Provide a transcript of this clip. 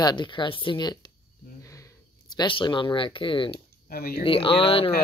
About decrusting it. Especially Mama Raccoon. I mean, you're the honor